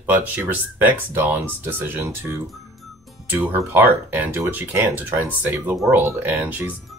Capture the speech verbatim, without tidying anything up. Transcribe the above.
But she respects Dawn's decision to do her part and do what she can to try and save the world. And she's